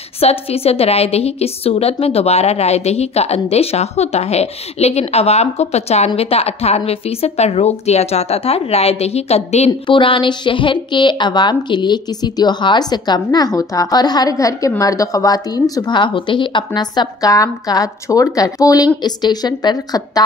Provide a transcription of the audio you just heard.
100% रायदही की सूरत में दोबारा रायदही का अंदेशा होता है, लेकिन अवाम को 95 ता 98% पर रोक दिया जाता था। रायदही का दिन पुराने शहर के अवाम के लिए किसी त्योहार से कम न होता और हर घर के मर्द ख़वातीन सुबह होते ही अपना सब काम काज छोड़कर पोलिंग स्टेशन पर।